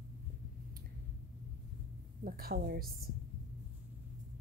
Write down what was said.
The colors.